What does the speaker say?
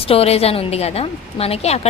Storage అని ఉంది కదా మనకి అక్కడ.